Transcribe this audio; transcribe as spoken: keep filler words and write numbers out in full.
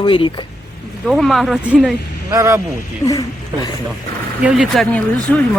Рік? Вдома, родиною. На работе. Точно. Я в лікарні лежу і.